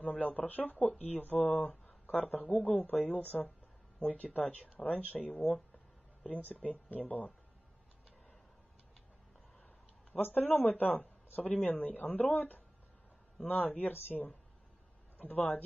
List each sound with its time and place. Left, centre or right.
0.0 s speech: left
2.4 s a man's voice: left
2.7 s speech: left
10.1 s speech: left
15.1 s speech: left